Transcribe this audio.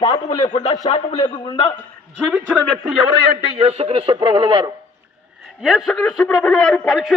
పాపము లేకుండా, శాపము లేకుండా జీవించిన వ్యక్తి ఎవరంటే యేసుక్రీస్తు ప్రభుల వారు. యేసుక్రీస్తు ప్రభుల వారు.